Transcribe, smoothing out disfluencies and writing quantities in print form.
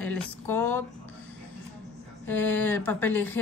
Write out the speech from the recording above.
El Scott, el papel.